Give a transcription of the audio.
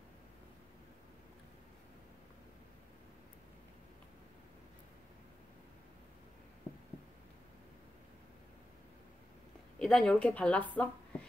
일단 이렇게 발랐어.